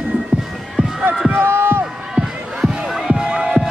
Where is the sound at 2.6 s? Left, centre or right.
Centre.